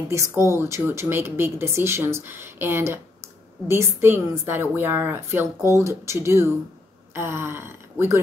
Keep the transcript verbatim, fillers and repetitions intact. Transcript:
This call to, to make big decisions, and these things that we are feel called to do, uh, we could.